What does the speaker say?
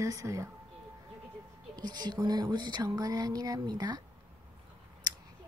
되었어요. 이 지구는 우주 정거장이랍니다.